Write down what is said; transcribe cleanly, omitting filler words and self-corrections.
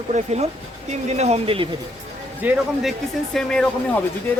করে ফেলুন, 3 দিনে হোম ডেলিভারি। যেরকম দেখতেছেন সেম এরকমই হবে। যদি।